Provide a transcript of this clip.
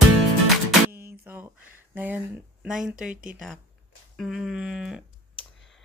So, ngayon, 9:30 na.